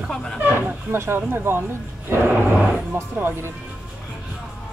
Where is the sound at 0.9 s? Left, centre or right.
Right.